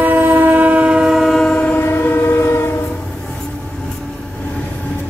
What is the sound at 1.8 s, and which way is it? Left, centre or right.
Train, left.